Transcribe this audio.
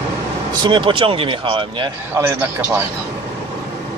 W sumie pociągiem jechałem, nie? Ale jednak kawałek.